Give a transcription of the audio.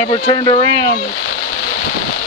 Never turned around.